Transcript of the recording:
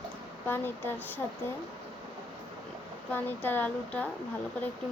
পানিটার সাথে পানিটার আলুটা ভালো করে একটু।